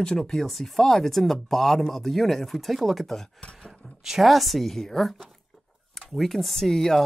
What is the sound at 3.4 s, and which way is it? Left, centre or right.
Speech, left.